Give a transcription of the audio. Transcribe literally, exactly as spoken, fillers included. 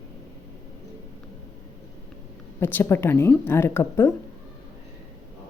பச்சை பட்டாணி அரை கப்பு.